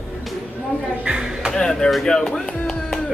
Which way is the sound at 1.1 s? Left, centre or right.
Centre.